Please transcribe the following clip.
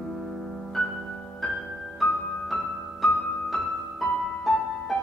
(no speech)